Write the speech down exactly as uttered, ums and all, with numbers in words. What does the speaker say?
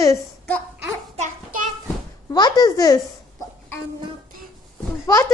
This? What is this? What?